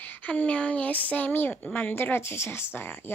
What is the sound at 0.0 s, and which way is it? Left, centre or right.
Speech, left.